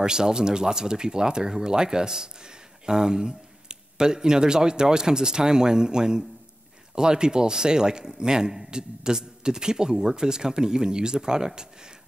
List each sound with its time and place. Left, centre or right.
0.0 s a man's voice: right